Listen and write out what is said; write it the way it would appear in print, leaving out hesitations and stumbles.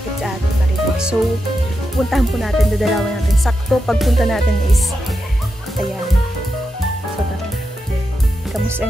Si Ate Marivic. So, puntahan po natin, dadalawan natin. Sakto, pagpunta natin is, ayan. So, tara. Kamusta?